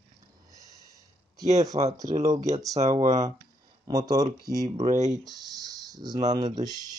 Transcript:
Thiefa, trylogia cała, motorki, Braid, znany dość.